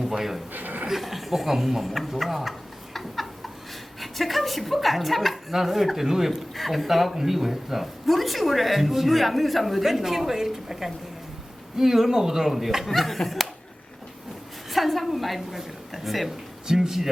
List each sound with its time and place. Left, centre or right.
0.0 s a sound: centre
0.5 s chuckle: right
0.9 s speech: centre
9.8 s a woman's voice: centre
14.7 s a woman's voice: centre
16.6 s a woman's voice: centre